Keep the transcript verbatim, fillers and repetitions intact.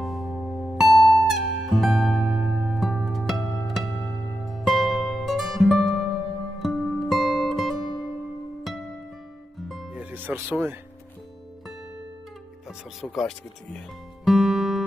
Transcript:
ये सरसों है, इतना सरसों काश्त की है।